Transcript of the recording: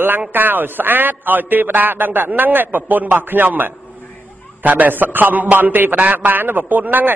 លង្ការឲ្យស្អាត ឲ្យទេវតាដឹងថាហ្នឹងឯប្រពន្ធរបស់ខ្ញុំ ថាដែលខំបន់ទេវតាបានប្រពន្ធហ្នឹង។